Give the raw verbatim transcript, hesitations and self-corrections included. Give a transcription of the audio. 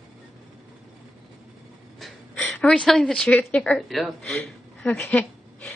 Are we telling the truth here? Yeah. Okay.